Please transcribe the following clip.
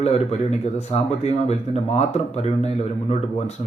അവർ പരിഗണിക്കാതെ സാമ്പത്തികമായ ബലത്തിന്റെ മാത്രം പരിഗണനയിൽ അവർ മുന്നോട്ട് പോകാൻ ശ്രമിക്കും.